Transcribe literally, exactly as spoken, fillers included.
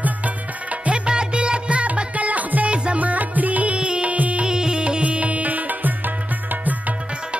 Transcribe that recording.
ای بادله تا به کله خدای زما کړي.